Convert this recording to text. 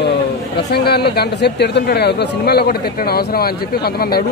ప్రసంగాల్లో గంట సేపు తిడుతుంటాడు కదా బ్రో, సినిమాలో కూడా తిట్టడం అవసరం అని చెప్పి కొంతమంది.